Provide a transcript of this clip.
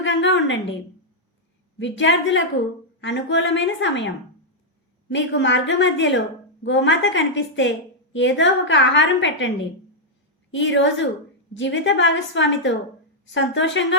ఉండండి. విద్యార్థులకు అనుకూలమైన సమయం. మీకు మార్గమధ్యలో గోమాత కనిపిస్తే ఏదో ఒక ఆహారం పెట్టండి. ఈరోజు జీవిత భాగస్వామితో సంతోషంగా.